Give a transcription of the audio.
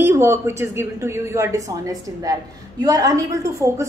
Work which is given to you, you are dishonest in that. You are unable to focus.